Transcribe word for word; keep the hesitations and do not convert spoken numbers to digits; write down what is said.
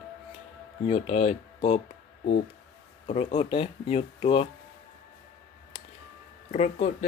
Jotain pop-up rokote juttua. Rokote.